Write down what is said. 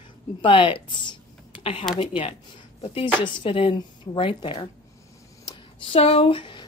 but I haven't yet. But these just fit in right there. So